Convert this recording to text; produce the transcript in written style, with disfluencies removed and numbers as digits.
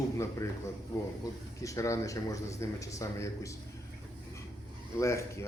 Наприклад, бо такі ще рани ще можна з ними часами якось легкі.